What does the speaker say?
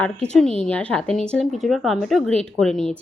আর কিছু নিইনি। আর সাথে নিয়েছিলাম কিছুটা টমেটো গ্রেট করে নিয়েছি।